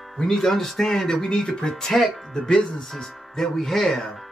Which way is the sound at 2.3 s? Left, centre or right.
Centre.